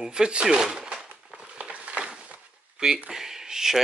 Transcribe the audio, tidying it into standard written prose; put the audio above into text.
Confezione. Qui c'è.